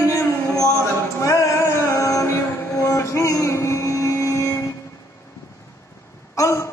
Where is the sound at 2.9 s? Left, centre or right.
Left.